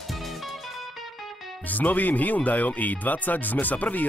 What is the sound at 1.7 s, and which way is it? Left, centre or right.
Speech, left.